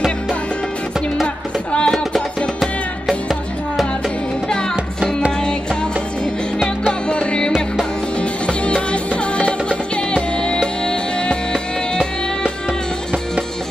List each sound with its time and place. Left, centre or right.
1.2 s music: left
1.9 s music: centre
6.9 s music: left